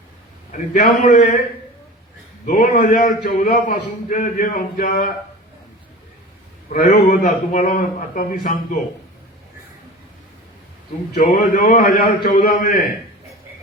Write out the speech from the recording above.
आणि त्यामुळे 2014 पासूनचे जे आमच्या प्रयोग होता, तुम्हाला आता मी सांगतो, तुम 2014 में.